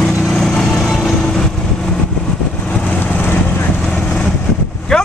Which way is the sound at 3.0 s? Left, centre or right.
Left.